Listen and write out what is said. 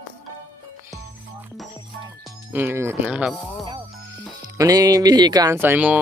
นี่นะครับ วันนี้วิธีการใส่มอ